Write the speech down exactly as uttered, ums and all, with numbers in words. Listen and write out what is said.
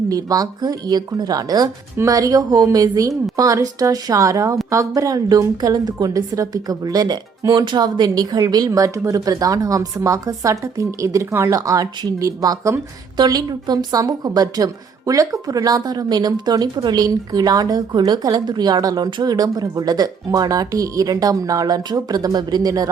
நிர்வாக இயக்குநரான Mario ஹோமெசிம் barista Shara அக்பரால்டும் கலந்து கொண்டு சிறப்பிக்க உள்ளனர். மூன்றாவது நிகழ்வில் மற்றொரு பிரதான அம்சமாக சட்டத்தின் எதிர்கால ஆட்சி நிர்வாகம், தொழில்நுட்பம், சமூகம் மற்றும் உலக பொருளாதாரம் எனும் தொனிப்பொருளின் கீழான குழு கலந்துரையாடல் ஒன்று இடம்பெறவுள்ளது. மாநாட்டின் இரண்டாம் நாளன்று பிரதம விருந்தினர்.